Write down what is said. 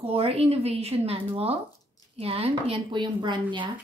Core Innovation Manual. Yan. Yan po yung brand niya.